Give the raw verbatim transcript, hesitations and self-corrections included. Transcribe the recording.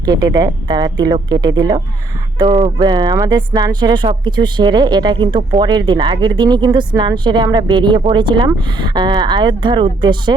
কেটে দেয়, তারা তিলক কেটে দিল। তো আমাদের স্নান সেরে সব কিছু সেরে, এটা কিন্তু পরের দিন, আগের দিনই কিন্তু স্নান সেরে আমরা বেরিয়ে পড়েছিলাম অযোধ্যার উদ্দেশ্যে।